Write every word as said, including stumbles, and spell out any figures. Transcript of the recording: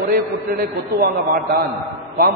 ஒரே புற்றிலே கொத்து வாங்க மாட்டான். பாம்பு.